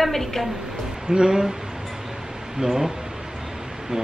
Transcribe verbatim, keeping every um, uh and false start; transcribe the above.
Americano. No. No.